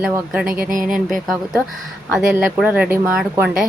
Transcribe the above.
ಒಗ್ಗರಣೆಗೆ ಏನೇನು ಬೇಕಾಗುತ್ತೋ ಅದೆಲ್ಲ ಕೂಡ ರೆಡಿ ಮಾಡಿಕೊಂಡೆ.